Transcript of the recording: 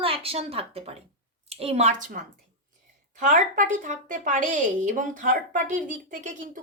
Action থাকতে পারে এই মার্চ মান্থে, থার্ড পার্টি থাকতে পারে এবং থার্ড পার্টির দিক থেকে কিন্তু।